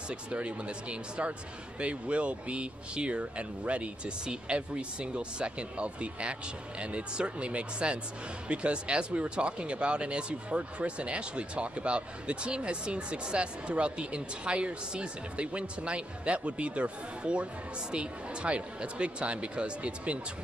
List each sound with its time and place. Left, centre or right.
0.1 s speech: right